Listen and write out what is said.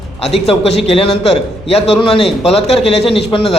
अधिक चौकशी केल्यानंतर या तरुणाने बलात्कार केल्याचे निष्पन्न झाले.